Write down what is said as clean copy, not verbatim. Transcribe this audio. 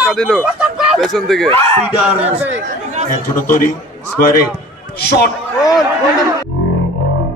দিল পেছন থেকে। সিডার এর জন্য তৈরি স্কোয়ারে শট।